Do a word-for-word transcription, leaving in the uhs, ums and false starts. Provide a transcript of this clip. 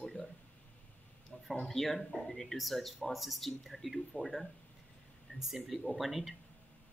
Folder. Now from here you need to search for system thirty-two folder and simply open it.